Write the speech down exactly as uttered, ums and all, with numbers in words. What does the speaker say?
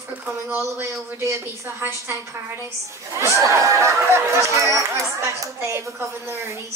For coming all the way over to Ibiza, hashtag paradise. To share our special day becoming the Rooneys.